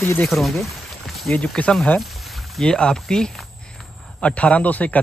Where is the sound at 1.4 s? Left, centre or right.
Centre.